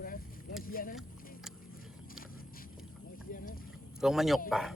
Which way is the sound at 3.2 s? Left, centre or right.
Left.